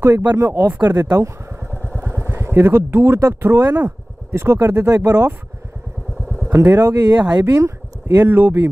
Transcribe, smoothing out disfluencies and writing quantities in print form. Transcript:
को एक बार मैं ऑफ कर देता हूँ, ये देखो दूर तक थ्रो है ना, इसको कर देता हूँ एक बार ऑफ। अंधेरा हो गया, ये हाई बीम, ये लो बीम।